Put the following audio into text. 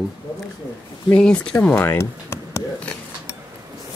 Means, come on.